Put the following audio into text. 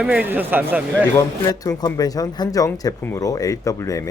설명해 주셔서 감사합니다. 이번 플래툰 컨벤션 한정 제품으로 AWM의